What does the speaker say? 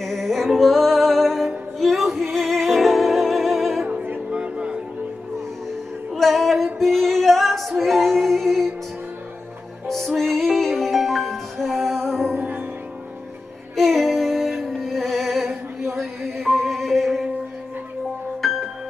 And what you hear, let it be a sweet, sweet sound in your ear.